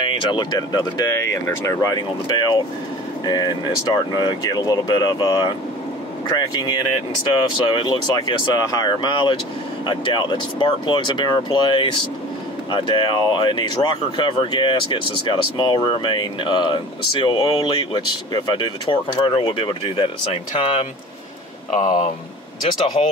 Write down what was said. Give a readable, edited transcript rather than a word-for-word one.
I looked at it the other day and there's no writing on the belt, and it's starting to get a little bit of cracking in it and stuff, so it looks like it's a higher mileage. I doubt that the spark plugs have been replaced. I doubt it needs rocker cover gaskets. It's got a small rear main seal oil leak, which if I do the torque converter, we'll be able to do that at the same time. Just a whole